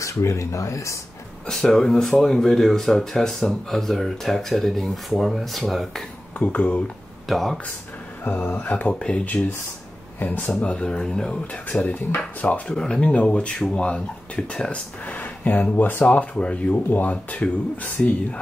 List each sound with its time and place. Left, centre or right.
0.0 s speech: left
1.5 s speech: centre
6.3 s speech: left
7.2 s speech: centre
8.5 s speech: left
9.2 s speech: left
15.0 s speech: left